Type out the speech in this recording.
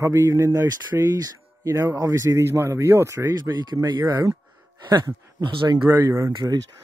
Probably even in those trees. You know, obviously these might not be your trees, but you can make your own. I'm not saying grow your own trees.